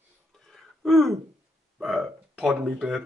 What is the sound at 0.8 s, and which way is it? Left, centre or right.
A man's voice, centre.